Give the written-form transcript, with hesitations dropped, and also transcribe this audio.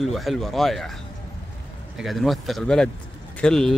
حلوة حلوة رائعة. قاعد نوثق البلد كل.